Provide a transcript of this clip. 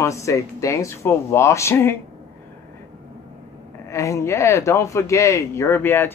Want to say thanks for watching. And yeah, don't forget, Yerbi at